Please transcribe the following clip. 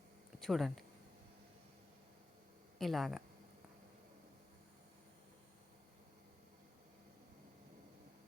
చూడండి ఇలాగా.